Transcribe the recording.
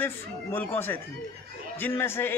मुल्कों से थी, जिनमें से।